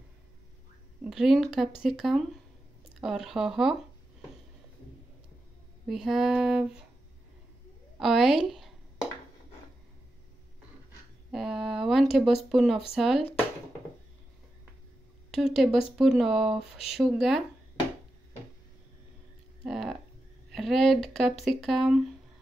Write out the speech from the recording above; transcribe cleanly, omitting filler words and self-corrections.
Green capsicum or hoho. We have oil, 1 tablespoon of salt, 2 tablespoons of sugar, red capsicum.